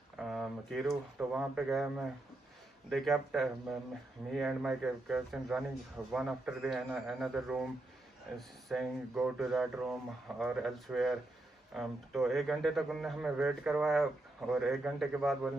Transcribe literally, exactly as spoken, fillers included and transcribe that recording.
Kiru, तो वहाँ पे गया मैं। They kept me and my captain running one after the another room, saying go to that room or elsewhere. तो एक घंटे तक उन्होंने हमें वेट करवाया और एक घंटे के बाद बोलने।